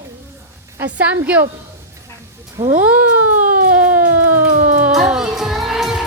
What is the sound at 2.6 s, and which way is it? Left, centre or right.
Speech, right.